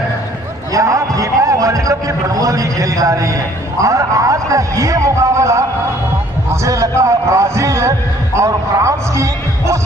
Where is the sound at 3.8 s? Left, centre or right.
Right.